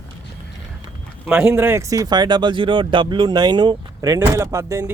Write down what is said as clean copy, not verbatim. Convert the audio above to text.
Mahindra XUV 500 W9, 2018.